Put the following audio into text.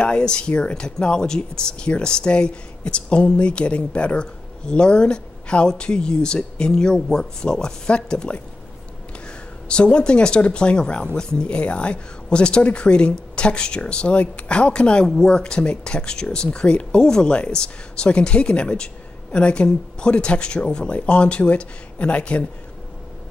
Is here and technology, it's here to stay. It's only getting better. Learn how to use it in your workflow effectively. So one thing I started playing around with in the AI was I started creating textures. So like, how can I work to make textures and create overlays? So I can take an image and I can put a texture overlay onto it, and I can